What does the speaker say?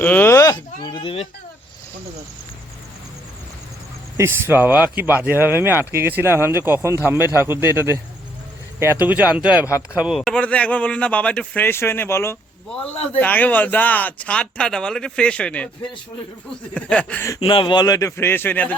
ও গুরুদেবে, ইস বাবা কি বাজেভাবে আমি আটকে গেছিলাম, ভাবলাম যে কখন থামবে ঠাকুর দিয়ে। এটাতে এত কিছু আনতে হয়, ভাত খাবো। তারপরে তো একবার বললেন না বাবা একটু ফ্রেশ হয়ে নে, বলো। বললাম। আগে বল না, ছাড় ঠাডা বলো, একটু ফ্রেশ হয়ে নে। না বলো একটু ফ্রেশ হয়ে নে। এত।